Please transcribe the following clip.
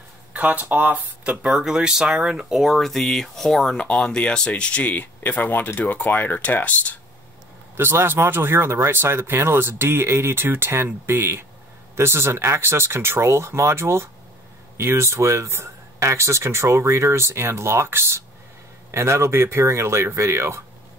cut off the burglary siren or the horn on the SHG if I want to do a quieter test. This last module here on the right side of the panel is a D8210B. This is an access control module used with access control readers and locks, and that'll be appearing in a later video.